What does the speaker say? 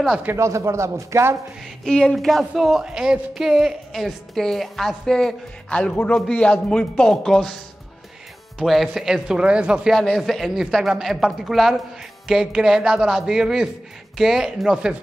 Las que no se fueron a buscar. Y el caso es que hace algunos días, muy pocos, pues en sus redes sociales, en Instagram en particular, ¿qué creen, Adoradirris? Que nos